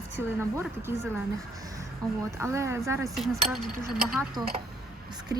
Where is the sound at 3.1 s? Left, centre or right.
Centre.